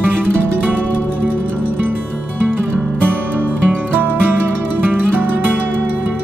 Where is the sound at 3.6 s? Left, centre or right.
Right.